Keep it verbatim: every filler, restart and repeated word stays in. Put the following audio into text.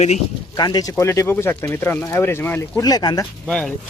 कांद्याची क्वालिटी बघू शकता मित्रांनो, ॲव्हरेज माल आहे. कुठला आहे कांदा? बायाळे.